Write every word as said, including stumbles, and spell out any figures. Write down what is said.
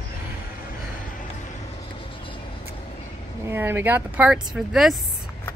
And we got the parts for this.